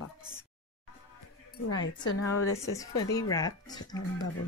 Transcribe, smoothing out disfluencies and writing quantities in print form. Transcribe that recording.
Box. Right, so now this is fully wrapped and bubble.